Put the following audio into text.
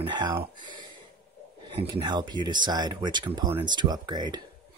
And how, and can help you decide which components to upgrade.